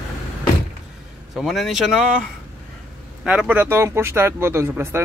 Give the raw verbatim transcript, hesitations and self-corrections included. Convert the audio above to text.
So muna ni siya, no. Nara po atong push start button. So press.